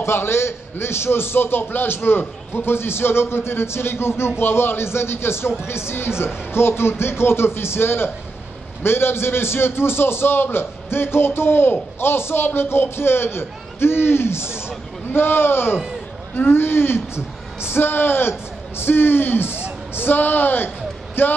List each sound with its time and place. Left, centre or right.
0.0 s a man's voice: left